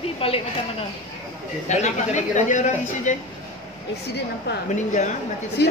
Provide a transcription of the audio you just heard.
Balik macam mana? Balik kita bagi Tadi orang isi je. Accident nampak. Meninggal, mati.